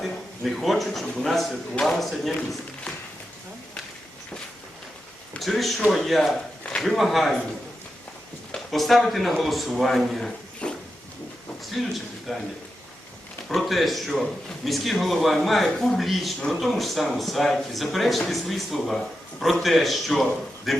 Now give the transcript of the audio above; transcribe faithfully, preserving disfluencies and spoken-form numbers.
Не хочуть, щоб у нас святкувалося Дня міста. Через що я вимагаю поставити на голосування слідуюче питання про те, що міський голова має публічно на тому ж самому сайті заперечити свої слова про те, що